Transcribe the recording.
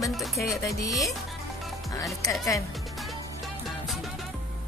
Bentuk carrot tadi. Lekatkan. Macam ni.